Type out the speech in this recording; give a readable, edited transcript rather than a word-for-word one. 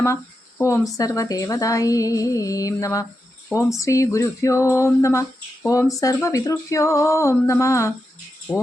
ഓം സർവദേവതായേ നമ. ഓം ശ്രീ ഗുരുഭ്യോ നമ. ഓം സർവപിതൃഭ്യോ നമ. ഓം.